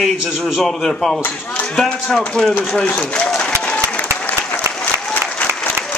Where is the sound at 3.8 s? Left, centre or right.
Left.